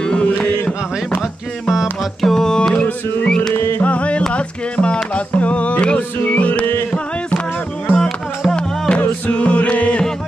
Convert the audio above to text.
है भत्केमा भत्क्यो, है लच्केमा लच्क्यो, है सानोमा।